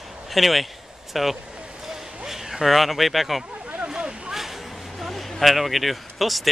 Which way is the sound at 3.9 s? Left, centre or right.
Centre.